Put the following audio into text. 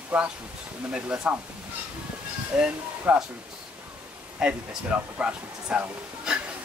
Grassroots in the middle of town. And Grassroots, edit this bit out, but Grassroots are terrible.